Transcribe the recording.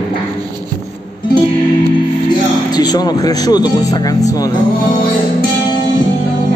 Ci sono cresciuto con questa canzone.